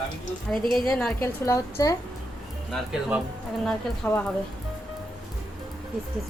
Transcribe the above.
আর এদিকে এই যে নারকেল ছোলা হচ্ছে, নারকেল বাবু, এখন নারকেল খাওয়া হবে পিস পিস।